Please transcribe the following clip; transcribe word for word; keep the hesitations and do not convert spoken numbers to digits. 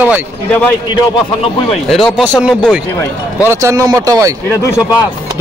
ভাই? এটা ভাই এটাও পঁচানব্বই ভাই। এটাও পঁচানব্বই। জি ভাই। পরে চার নম্বরটা ভাই? এটা দুইশো পাঁচ।